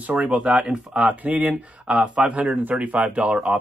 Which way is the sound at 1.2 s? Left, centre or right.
Right.